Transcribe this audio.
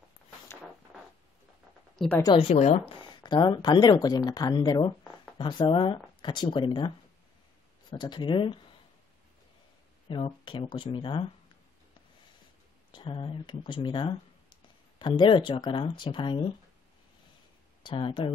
이빨 쪼아주시고요. 그 다음 반대로 묶어줍니다. 반대로 합사와 같이 묶어야 됩니다. 그래서 짜투리를 이렇게 묶어줍니다. 자, 이렇게 묶어줍니다. 반대로였죠, 아까랑 지금 방향이. 자, 이빨.